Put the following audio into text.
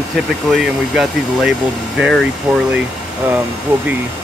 Typically, and we've got these labeled very poorly, will be